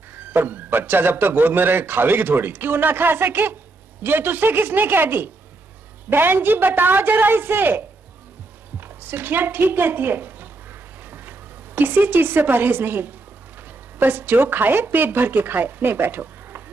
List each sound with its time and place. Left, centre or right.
0.1 s a man's voice: right